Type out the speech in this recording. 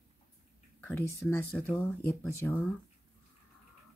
크리스마스도 예쁘죠.